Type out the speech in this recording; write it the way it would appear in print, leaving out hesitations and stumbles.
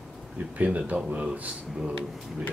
If pain, the dog will react.